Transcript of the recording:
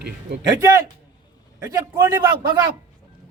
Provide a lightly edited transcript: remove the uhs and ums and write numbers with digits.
हेचेर कोणी बघा.